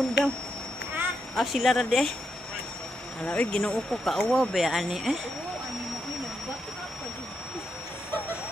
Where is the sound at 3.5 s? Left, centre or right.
Centre.